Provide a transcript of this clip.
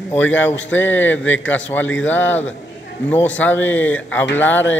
Oiga, usted de casualidad no sabe hablar.